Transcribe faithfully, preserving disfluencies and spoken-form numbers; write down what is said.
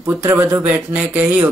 पुत्र वधु बैठने के ही।